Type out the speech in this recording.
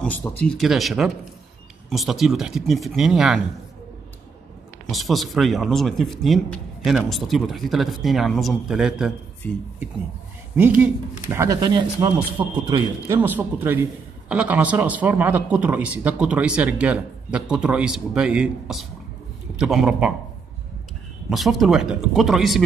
مستطيل كده يا شباب، مستطيل وتحتيه 2 في 2، يعني مصفوفة صفريه على النظم 2 في 2. هنا مستطيل وتحتيه 3 في 2، يعني النظم 3 في 2. نيجي لحاجة ثانية اسمها المصفوفه القطرية. إيه المصفوفه القطرية دي؟ قال لك عناصرها اصفار ما عدا القطر الرئيسي، ده القطر الرئيسي يا رجاله، ده القطر الرئيسي والباقي إيه؟ اصفار، وبتبقى مربعه. مصفوفة الوحدة القطر الرئيسي.